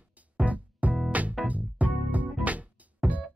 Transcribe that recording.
(no speech)